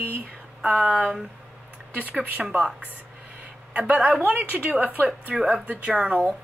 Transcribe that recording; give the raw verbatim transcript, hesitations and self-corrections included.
Um, description box. But I wanted to do a flip through of the journal.